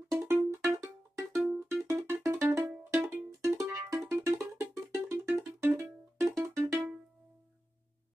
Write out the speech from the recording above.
(no speech)